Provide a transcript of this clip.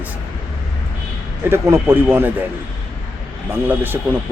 এটা কোনো পরিবহনে দেয়নি, বাংলাদেশে কোনো।